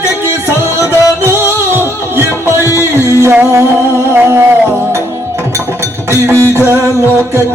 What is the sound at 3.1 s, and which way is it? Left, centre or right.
Music, right.